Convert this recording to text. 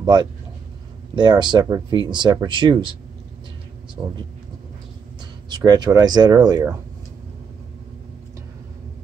But they are separate feet and separate shoes. So scratch what I said earlier.